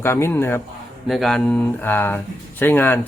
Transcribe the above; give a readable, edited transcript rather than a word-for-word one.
Garmin นะครับในการ ใช้งาน